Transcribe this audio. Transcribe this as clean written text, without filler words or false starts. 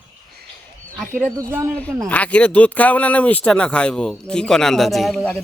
আকিরে দুধ দেওয়া লাগবে না? আখিরে দুধ খাবো না, না মিষ্টান্ন খাইবো, কি কোন আন্দাজি? আগে।